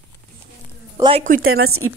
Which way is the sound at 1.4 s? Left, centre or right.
Right.